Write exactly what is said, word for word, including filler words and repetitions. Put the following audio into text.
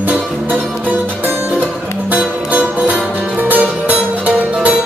(no speech)